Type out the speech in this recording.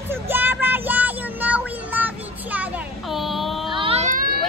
Together, yeah, you know we love each other. Oh.